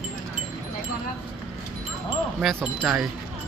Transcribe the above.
แม่สมใจ